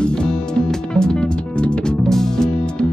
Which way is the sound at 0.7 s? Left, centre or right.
Left.